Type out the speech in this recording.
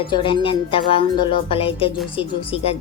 చూడండి ఎంత బాగుందో, లోపలైతే జ్యూసీ జ్యూసీగా.